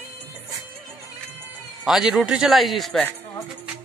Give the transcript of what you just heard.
हाँ जी, रोटरी चलाई जी इस पे।